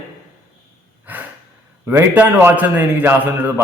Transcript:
Wait and watch എന്ന് എനിക്ക് ജാസ്മിന്റെ അടുത്ത്.